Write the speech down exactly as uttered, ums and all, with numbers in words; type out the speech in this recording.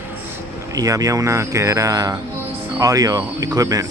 Y había una que era audio equipment.